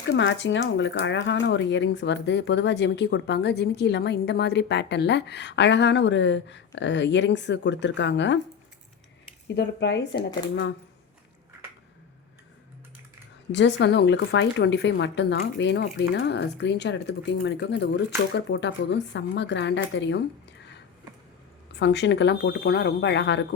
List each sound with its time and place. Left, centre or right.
0.1 s speech: left
9.6 s speech: left
13.5 s speech: left
21.8 s speech: left